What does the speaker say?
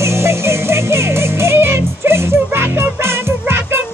Tricky, tricky, tricky, it's tricky to rock around, to rock.